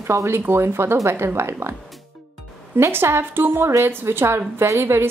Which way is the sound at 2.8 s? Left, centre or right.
Right.